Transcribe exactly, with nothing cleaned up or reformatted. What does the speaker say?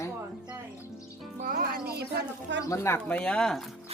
ก่อนใช่ บ่อันนี้เพิ่นเพิ่น มันหนักไหมอ่ะ